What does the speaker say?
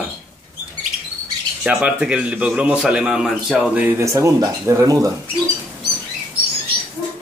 Y aparte que el lipocromo sale más manchado de segunda, de remuda.